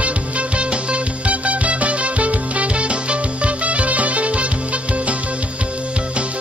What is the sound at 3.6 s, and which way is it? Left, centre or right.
Music, right.